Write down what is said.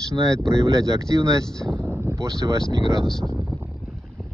Начинает проявлять активность после 8 градусов.